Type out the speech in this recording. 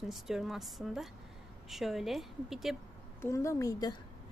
İstiyorum aslında. Şöyle bir de bunda mıydı?